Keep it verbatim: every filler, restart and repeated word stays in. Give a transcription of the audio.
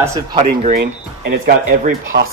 Massive putting green, and it's got every possible